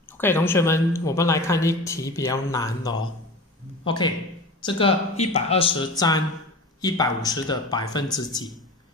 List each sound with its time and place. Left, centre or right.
0.2 s speech: centre